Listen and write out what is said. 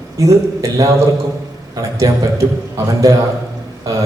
ഇത് എല്ലാവർക്കും കണക്ട് ചെയ്യാൻ പറ്റും. അവന്റെ ആ